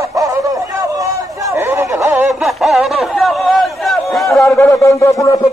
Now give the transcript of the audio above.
ত্রিপুরার গণতন্ত্র।